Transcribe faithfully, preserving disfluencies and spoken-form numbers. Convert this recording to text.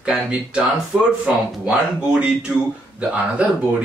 can be transferred from one body to the another body.